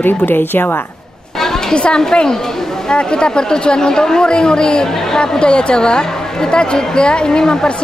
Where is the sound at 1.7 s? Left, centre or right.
Left.